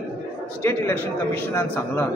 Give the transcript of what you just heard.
State election कमिशनान सांगलां.